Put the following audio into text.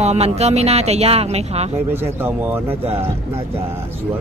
มันก็ไม่น่าจะยากไหมคะ ไม่ใช่ตมน่าจะสวน